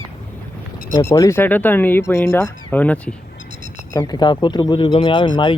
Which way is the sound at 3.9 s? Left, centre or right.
Centre.